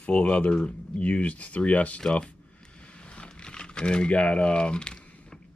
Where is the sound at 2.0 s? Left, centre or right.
Left.